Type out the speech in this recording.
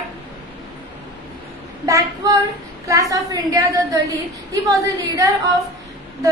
Backward class of India, the Dalit. He was a leader of